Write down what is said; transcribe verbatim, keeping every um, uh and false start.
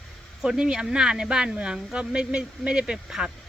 คนที่มีอำนาจในบ้านเมืองก็ไม่ไม่ไม่ได้ไปผลัก